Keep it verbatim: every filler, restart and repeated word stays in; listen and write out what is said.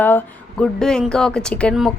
గుడ్డు ఇంకా ఒక చికెన్ ముక్క.